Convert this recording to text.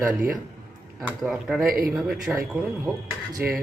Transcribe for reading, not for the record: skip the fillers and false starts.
Dahlia. তো আপনারা এইভাবে ট্রাই করুন, হোক যে।